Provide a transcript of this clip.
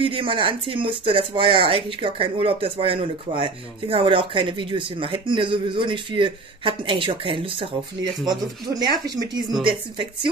Den man anziehen musste, das war ja eigentlich gar kein Urlaub, das war ja nur eine Qual. Deswegen haben wir da auch keine Videos gemacht. Hätten wir sowieso nicht viel, hatten eigentlich auch keine Lust darauf. Nee, das war so nervig mit diesen Desinfektionen.